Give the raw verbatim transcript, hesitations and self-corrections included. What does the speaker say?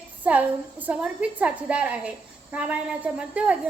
समर्पित साथीदार आहे. रामायणाच्या मध्यभागी.